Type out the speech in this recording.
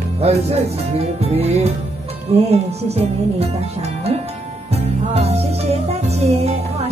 感谢你。耶，谢谢美女打赏，哦，谢谢大姐，哇。